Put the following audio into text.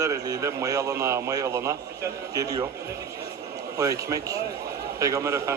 Eliyle mayalana mayalana geliyor. O ekmek Peygamber Efendimiz.